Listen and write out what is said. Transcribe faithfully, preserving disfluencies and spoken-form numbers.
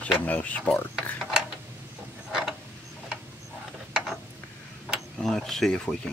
So no spark. Let's see if we can.